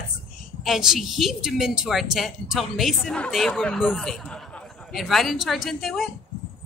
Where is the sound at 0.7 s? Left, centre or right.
Centre.